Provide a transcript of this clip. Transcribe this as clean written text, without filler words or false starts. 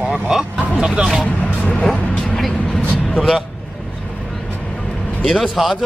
啊，怎么讲好？对不对？你能插这？